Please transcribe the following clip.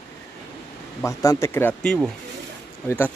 Bastante creativo. Ahorita.